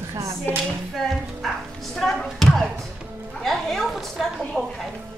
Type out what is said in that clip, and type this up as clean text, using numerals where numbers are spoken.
7, 8. Strak uit. Ja, heel goed strak omhoog kijken.